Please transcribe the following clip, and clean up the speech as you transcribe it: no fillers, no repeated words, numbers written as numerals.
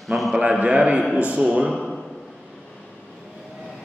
Mempelajari usul.